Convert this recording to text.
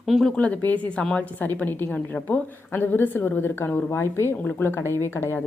உங்களுக்குள்ளே அதை பேசி சமாளித்து சரி பண்ணிட்டீங்க அப்படின்றப்போ அந்த விரிசல் வருவதற்கான ஒரு வாய்ப்பே உங்களுக்குள்ளே கிடையவே கிடையாது.